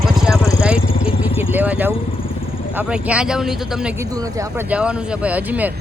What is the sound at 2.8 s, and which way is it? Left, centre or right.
Speech, centre.